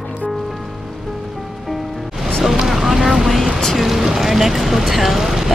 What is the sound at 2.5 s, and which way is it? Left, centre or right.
Vehicle, centre.